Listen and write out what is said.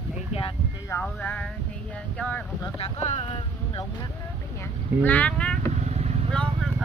Thì rồi thì cho một lượt là có lùng lắm đó cái nhà. Lan á, Lon á.